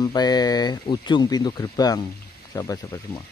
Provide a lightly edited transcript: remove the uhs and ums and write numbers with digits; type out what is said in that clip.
Sampai ujung pintu gerbang, sahabat-sahabat semua.